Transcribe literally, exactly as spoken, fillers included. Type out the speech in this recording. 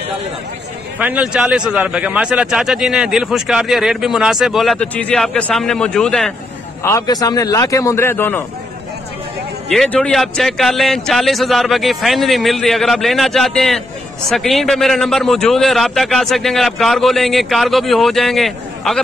Final चालीस हजार रुपए का। माशाल्लाह चाचा जी ने दिल खुश कर दिया, रेट भी मुनासिब बोला। तो चीजें आपके सामने मौजूद हैं, आपके सामने लाखे मुंदरे हैं दोनों। ये जोड़ी आप चेक कर लें, चालीस हजार रुपए की फाइनली मिल रही है। अगर आप लेना चाहते हैं, स्क्रीन पे मेरा नंबर मौजूद है, राब्ता कर सकते हैं। अगर आप कार्गो लेंगे, कार्गो भी हो जाएंगे। अगर।